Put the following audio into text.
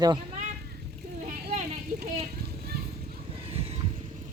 เดี๋ยว มา ซื้อให้เอื้อยนะอีเพชร